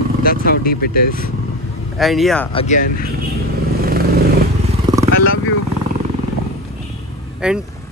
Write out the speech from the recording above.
That's how deep it is. And yeah, again, I love you. And